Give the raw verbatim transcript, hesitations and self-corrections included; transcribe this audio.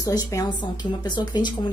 Pessoas pensam que uma pessoa que vem de comunidade